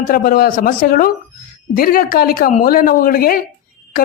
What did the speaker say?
ನಂತರ ಬರುವ ಸಮಸ್ಯೆಗಳು, ದೀರ್ಘಕಾಲಿಕ ಮೂಲೆ ನೋವುಗಳಿಗೆ.